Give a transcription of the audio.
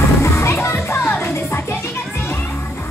タイトルコールで叫びがち。